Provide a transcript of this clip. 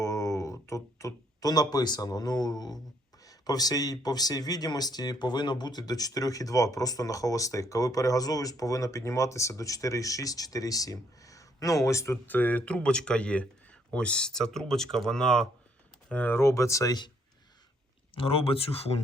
То написано. Ну, по всій видимості повинно бути до 4,2 просто на холостих. Коли перегазовуєш, повинно підніматися до 4,6, 4,7. Ну, ось тут трубочка є. Ось ця трубочка, вона робить цю функцію.